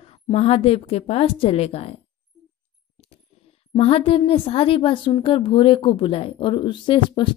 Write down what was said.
महादेव के पास चले गए। महादेव ने सारी बात सुनकर भोरे को बुलाए और उससे स्पष्ट।